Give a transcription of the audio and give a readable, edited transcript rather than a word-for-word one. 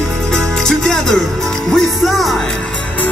Together we fly!